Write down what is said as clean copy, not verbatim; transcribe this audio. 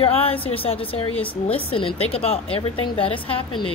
Your eyes here, Sagittarius. Listen and think about everything that is happening.